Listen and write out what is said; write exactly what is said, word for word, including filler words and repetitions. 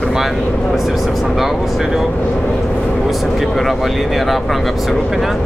Pirmadienį pasiimsim sandalus ir jau būsim kaip ir avalynę ir aprangą apsirūpinę.